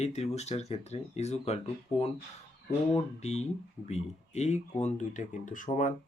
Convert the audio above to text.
এই ত্রিভুজটার ক্ষেত্রে is equal to কোণ ODB, এই কোণ দুইটা কিন্তু সমান।